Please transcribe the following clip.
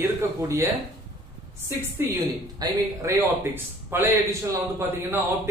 இருக்கக்கூடிய 6th unit, I mean ray optics. பழைய எடிஷன்ல வந்து பாத்தீங்கன்னா.